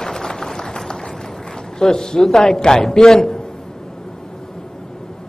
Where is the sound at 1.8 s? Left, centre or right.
Centre.